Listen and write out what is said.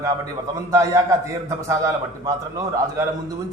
కాబట్టి వ్రతమంతా అయ్యాక తీర్థప్రసాదాల మట్టి పాత్రలో రాజుగారి ముందు ఉంచి.